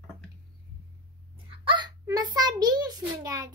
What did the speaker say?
Ah, Masal 1 yaşına geldi.